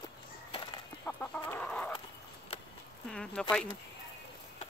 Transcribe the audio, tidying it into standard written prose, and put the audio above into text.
No fighting.